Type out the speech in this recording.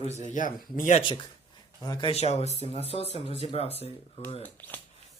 Друзі, я м'ячик накачав ось цим насосом, розібрався в.